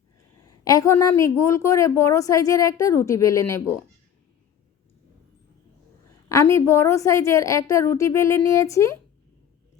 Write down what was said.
এখন আমি গোল করে বড় সাইজের একটা রুটি বেলে নেব। আমি বড় সাইজের একটা রুটি বেলে নিয়েছি।